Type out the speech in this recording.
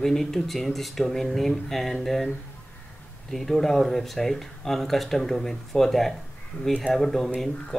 We need to change this domain name and then reload our website on a custom domain. For that, we have a domain